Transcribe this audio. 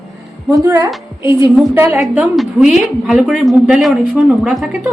বন্ধুরা, এই যে মুগ ডাল একদম ধুয়ে ভালো করে, মুগ ডালে অনেক সময় নোংরা থাকে তো,